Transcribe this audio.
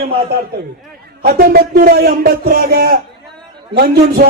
ಮಾತಾಡ್ತೇವೆ. 1980ರಾಗ ನಂಜುಂಡ.